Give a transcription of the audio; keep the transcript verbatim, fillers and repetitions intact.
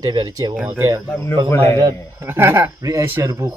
တဲ့ပြတဲ့ကျေဘောကဲပကမာ reaction ဘူး။